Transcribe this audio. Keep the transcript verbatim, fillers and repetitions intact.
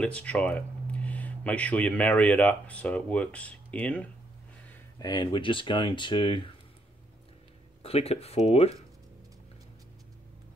Let's try it. Make sure you marry it up so it works in. And we're just going to click it forward.